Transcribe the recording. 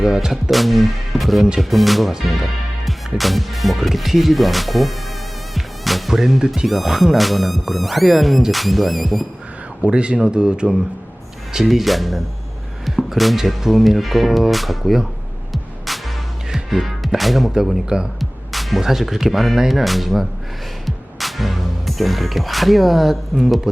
제가 찾던 그런 제품인 것 같습니다. 일단 뭐 그렇게 튀지도 않고 뭐 브랜드 티가 확 나거나 뭐 그런 화려한 제품도 아니고 오래 신어도 좀 질리지 않는 그런 제품일 것 같고요. 나이가 먹다 보니까 뭐 사실 그렇게 많은 나이는 아니지만 좀 그렇게 화려한 것보다.